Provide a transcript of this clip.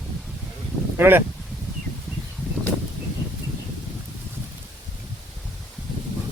അടിപൊളിയാ.